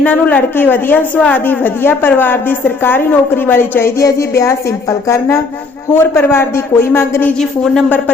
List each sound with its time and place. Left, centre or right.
0.0 s speech: left
1.1 s a woman's voice: left
1.5 s a woman's voice: left
4.0 s a woman's voice: left
5.9 s a woman's voice: left
7.9 s speech: left